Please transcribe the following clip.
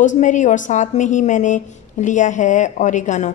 Rosemary और साथ में ही मैंने लिया है ऑरिगानो।